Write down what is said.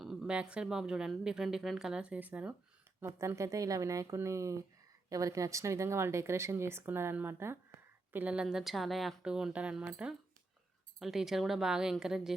Back side బాబు చూడండి, different different colours వేస్తారు. మొత్తానికైతే ఇలా వినాయకుడిని ఎవరికి నచ్చిన విధంగా వాళ్ళు డెకరేషన్ చేసుకున్నారనమాట. పిల్లలందరూ చాలా యాక్టివ్గా ఉంటారనమాట. వాళ్ళ టీచర్ కూడా బాగా ఎంకరేజ్.